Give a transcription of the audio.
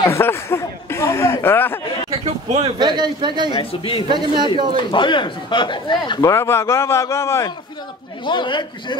O que é que eu ponho, velho? Pega aí, pega aí. Vai subir, pega minha rabiola aí. Agora vai, agora vai, agora vai. Xereco, xereco.